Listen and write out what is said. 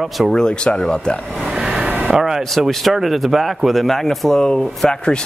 Up, so we're really excited about that. All right, so we started at the back with a MagnaFlow factory